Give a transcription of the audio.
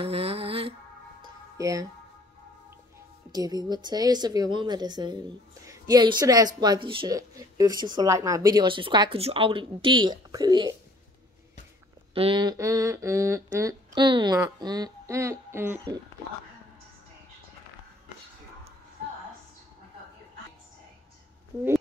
Yeah. Give you a taste of your own medicine. Yeah, you should have asked why you should. If you feel like my video or subscribe, because you already did. Period. Welcome to stage two. First, we got you state.